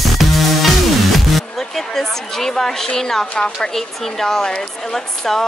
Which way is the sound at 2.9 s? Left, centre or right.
Centre.